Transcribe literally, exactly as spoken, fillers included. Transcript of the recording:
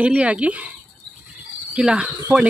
Hili agi kila fort.